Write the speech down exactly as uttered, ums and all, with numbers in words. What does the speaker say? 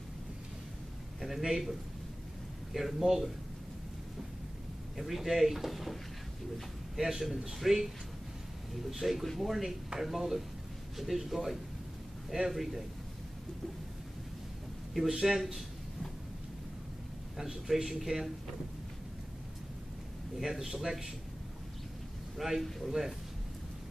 Had a neighbor, Herr Moller. Every day he would pass him in the street, and he would say, "Good morning, Herr Moller," to this guy, every day. He was sent concentration camp. They had the selection, right or left.